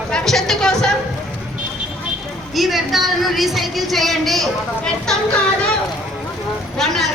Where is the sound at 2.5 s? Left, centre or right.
Centre.